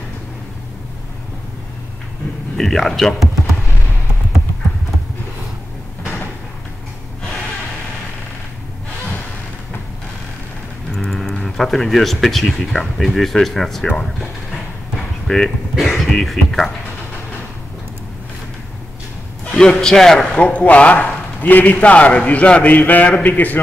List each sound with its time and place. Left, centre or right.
2.5 s speech: centre
10.9 s speech: centre
15.2 s speech: centre
15.7 s speech: centre
19.8 s a man's voice: centre
20.2 s a man's voice: left